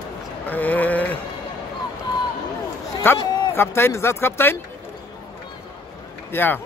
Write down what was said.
Captain, is that captain? Yeah.